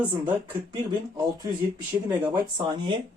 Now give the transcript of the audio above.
Hızında 41.677 MB saniye.